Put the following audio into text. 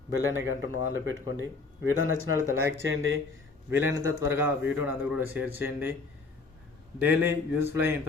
Bell అనే గంటను ఆన్లో పెట్టుకోండి. వీడియో నచ్చినట్లయితే లైక్ చేయండి. వీలైనంత త్వరగా వీడియోని అందరూ కూడా షేర్ చేయండి. Daily useful.